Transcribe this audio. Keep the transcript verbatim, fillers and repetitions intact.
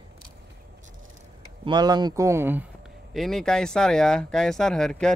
Melengkung. Ini Kaisar ya. Kaisar harga.